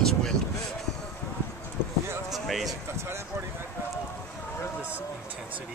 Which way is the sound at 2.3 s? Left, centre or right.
Centre.